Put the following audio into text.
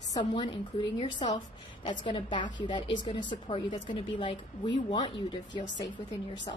Someone, including yourself, that's going to back you, that is going to support you, that's going to be like, we want you to feel safe within yourself.